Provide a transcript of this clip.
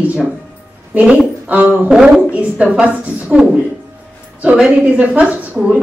Meaning, home is the first school. So when it is a first school,